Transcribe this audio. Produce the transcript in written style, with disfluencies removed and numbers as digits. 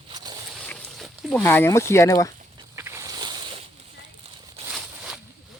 บ่หาหยังมาเคลียร์เนี่ยวะ